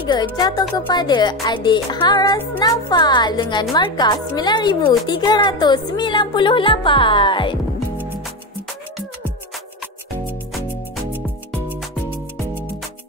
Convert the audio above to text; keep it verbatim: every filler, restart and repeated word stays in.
Jatuh kepada adik Haras Naufal dengan markah sembilan ribu tiga ratus sembilan puluh lapan.